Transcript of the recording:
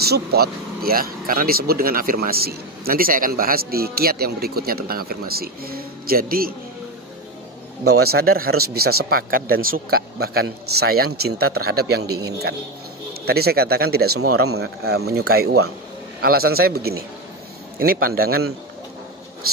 Support ya, karena disebut dengan afirmasi. Nanti saya akan bahas di kiat yang berikutnya tentang afirmasi. Jadi bawah sadar harus bisa sepakat dan suka, bahkan sayang, cinta terhadap yang diinginkan. Tadi saya katakan tidak semua orang menyukai uang. Alasan saya begini. Ini pandangan.